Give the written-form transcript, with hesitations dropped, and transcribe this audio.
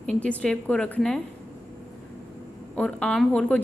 इंची टेप को रखना है और आर्म होल को।